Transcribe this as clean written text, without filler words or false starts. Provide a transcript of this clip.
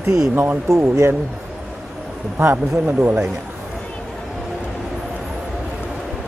ที่นอนตู้เย็น ผมพาเพื่อนๆมาดูอะไรเนี่ย